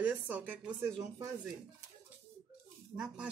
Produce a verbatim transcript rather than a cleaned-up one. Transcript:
Olha só o que é que vocês vão fazer. Na página.